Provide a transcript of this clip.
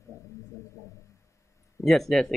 Yes.